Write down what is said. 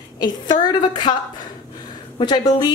A third of a cup, which I believe